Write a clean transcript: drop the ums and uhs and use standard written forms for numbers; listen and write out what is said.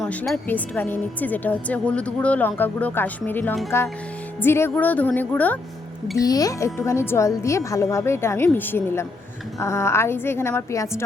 মশলার পেস্ট বানিয়ে নিচ্ছি, যেটা হচ্ছে হলুদ গুঁড়ো, লঙ্কা গুঁড়ো, কাশ্মীরি লঙ্কা, জিরে গুঁড়ো, ধনে গুঁড়ো দিয়ে একটুখানি জল দিয়ে ভালোভাবে এটা আমি মিশিয়ে নিলাম। আর এই যে এখানে আমার পেঁয়াজটা